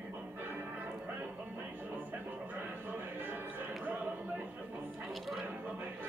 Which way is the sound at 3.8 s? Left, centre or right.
Right.